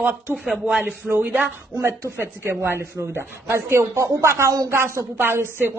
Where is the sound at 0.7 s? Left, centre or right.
Centre.